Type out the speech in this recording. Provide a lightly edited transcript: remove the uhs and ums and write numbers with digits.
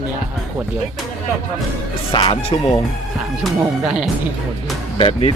เนี้ยครับขวดเดียว 3 ชั่วโมง 3 ชั่วโมงได้อันนี้ขวดเดียว แบบนี้